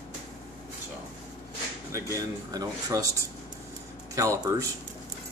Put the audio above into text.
So, and again, I don't trust calipers.